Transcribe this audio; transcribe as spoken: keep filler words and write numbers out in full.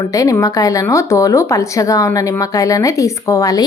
ఉంటే నిమ్మకాయలను తోలు పల్చగా ఉన్న నిమ్మకాయలనే తీసుకోవాలి.